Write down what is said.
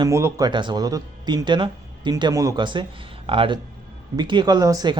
মূলক কয়টা আছে বলো তো? তিনটে না? তিনটা মূলক আছে। আর বিক্রিয়া করলে হচ্ছে।